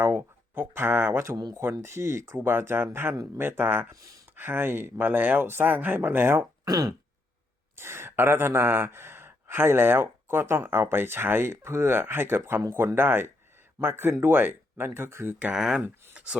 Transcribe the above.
พกพาวัตถุมงคลที่ครูบาอาจารย์ท่านเมตตา ให้มาแล้วสร้างให้มาแล้ว อาราธนา ให้แล้วก็ต้องเอาไปใช้เพื่อให้เกิดความมงคลได้ มากขึ้นด้วย นั่นก็คือการสวด